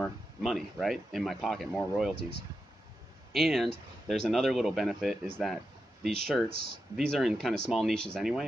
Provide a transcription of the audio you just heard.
money, right, in my pocket, more royalties. And there's another little benefit is that these shirts, these are in kind of small niches anyway.